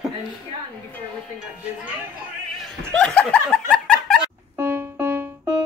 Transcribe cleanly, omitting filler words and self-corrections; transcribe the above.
And yeah, and before everything got busy.